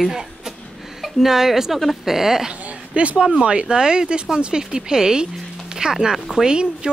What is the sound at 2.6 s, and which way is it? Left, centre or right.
Speech, right.